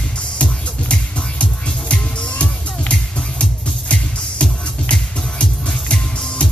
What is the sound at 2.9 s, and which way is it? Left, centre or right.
Music, left.